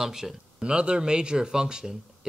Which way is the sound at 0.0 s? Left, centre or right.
Centre.